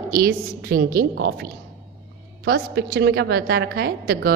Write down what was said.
Is drinking coffee. First picture में क्या बता रखा है? The girl.